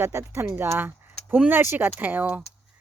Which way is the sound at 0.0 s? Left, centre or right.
Right.